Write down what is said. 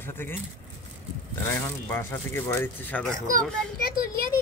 বাসা থেকে তারা এখন বাসা থেকে বাইরে সাদা খরগোশ।